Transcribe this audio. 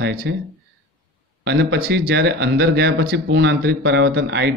થાય છે અને પછી જ્યારે અંદર ગયા પછી પૂર્ણ આંતરિક પરાવર્તન આઈ.